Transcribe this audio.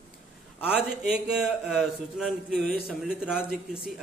आज एक सूचना निकली हुई है सम्मिलित राज्य कृषि।